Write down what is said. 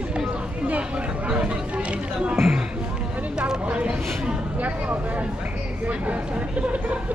Hindi. Anong tawag tayo? Leftover.